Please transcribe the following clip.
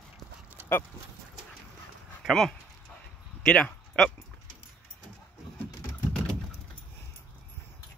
Up. Come on. Get down. Up.